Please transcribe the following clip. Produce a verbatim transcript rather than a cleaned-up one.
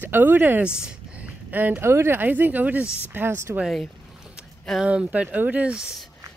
Otis. And Otis, I think Otis passed away. Um, but Otis.